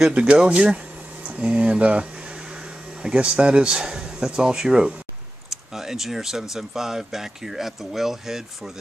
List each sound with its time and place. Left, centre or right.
0.2 s speech: centre